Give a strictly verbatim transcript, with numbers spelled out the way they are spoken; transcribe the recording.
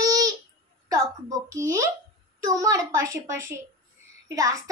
টকবকিয়ে তোমার পাশে পাশে রাস্তা।